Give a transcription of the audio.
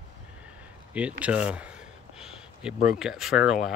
It broke that ferrule out.